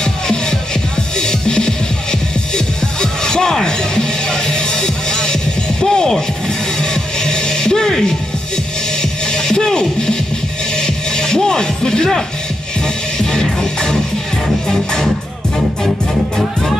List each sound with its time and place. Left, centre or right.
0.0 s music: centre
9.2 s music: centre